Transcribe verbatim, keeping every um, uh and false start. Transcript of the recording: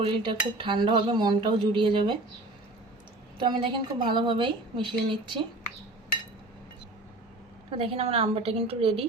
শরীরটা খুব ঠান্ডা হবে, মনটাও জুড়িয়ে যাবে। তো আমি দেখেন খুব ভালোভাবেই মিশিয়ে নিচ্ছি। তো দেখেন আমার আমবাটা কিন্তু রেডি।